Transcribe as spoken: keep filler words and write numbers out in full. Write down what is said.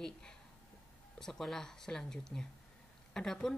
Sekolah selanjutnya. Adapun